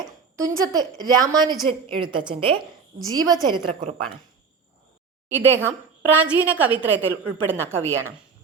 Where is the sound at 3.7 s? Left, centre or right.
Right.